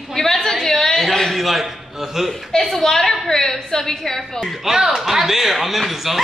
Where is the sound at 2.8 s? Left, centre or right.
Centre.